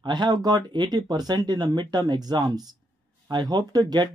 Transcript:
I have got 80% in the midterm exams. I hope to get